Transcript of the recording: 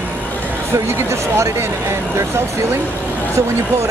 So you can just slot it in, and they're self-sealing. So when you pull it